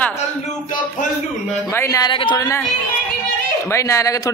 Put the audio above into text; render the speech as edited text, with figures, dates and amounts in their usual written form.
कल्लू का फल्लू ना। भाई नायरा के थोड़े ना, भाई नायरा के थोड़े।